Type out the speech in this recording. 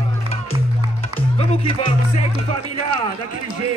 Vamos que vamos, certo, família? Daquele jeito.